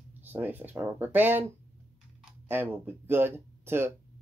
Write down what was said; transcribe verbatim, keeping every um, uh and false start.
So let me fix my rubber band, and we'll be good to